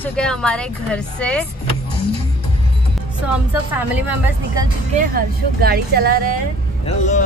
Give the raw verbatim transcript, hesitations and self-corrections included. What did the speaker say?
चुके हैं हमारे घर से। सो, हम सब फैमिली मेंबर्स निकल चुके हैं। हर्षु गाड़ी चला रहे हैं। हेलो।